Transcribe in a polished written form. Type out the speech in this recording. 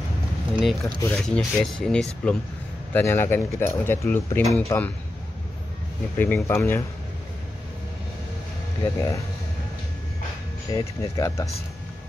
Ini karburasinya guys. Ini sebelum kita nyalakan kita pencet dulu priming pump. Ini priming pumpnya, lihat nggak ya? Oke, dipencet ke atas.